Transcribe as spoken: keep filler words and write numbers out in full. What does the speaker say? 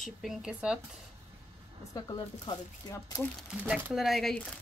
Shipping के साथ। इसका कलर दिखा देती हूँ आपको, ब्लैक कलर आएगा ये।